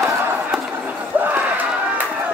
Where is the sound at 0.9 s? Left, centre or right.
Right.